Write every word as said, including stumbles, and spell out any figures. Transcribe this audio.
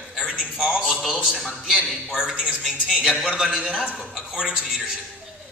Everything falls o todo se mantiene or everything is maintained de acuerdo al liderazgo. According to leadership.